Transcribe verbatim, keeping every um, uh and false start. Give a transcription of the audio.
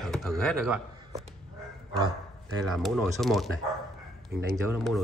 Thử, thử hết rồi các bạn. Rồi, đây là mẫu nồi số một này. Mình đánh dấu là mẫu nồi.